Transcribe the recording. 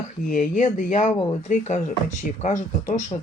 Є диявол і трійка мечів. Кажуть про те, що